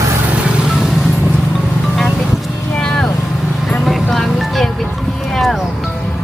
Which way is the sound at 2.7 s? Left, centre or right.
Centre.